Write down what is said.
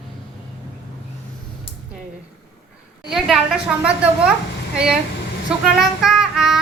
এই যে ডালটা সম্বাদ দেবো, এই যে শুকনো লঙ্কা।